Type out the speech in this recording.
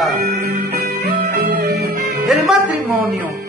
El matrimonio.